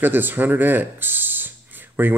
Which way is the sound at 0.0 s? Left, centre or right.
Right.